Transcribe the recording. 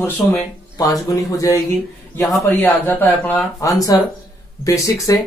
वर्षों में 5 गुनी हो जाएगी। यहां पर ये आ जाता है अपना आंसर बेसिक से।